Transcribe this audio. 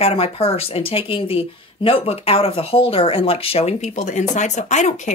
Out of my purse and taking the notebook out of the holder and like showing people the inside. So I don't care.